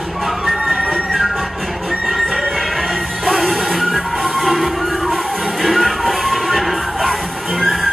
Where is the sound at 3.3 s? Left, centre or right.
Centre.